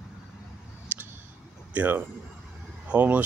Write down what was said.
You know, homeless.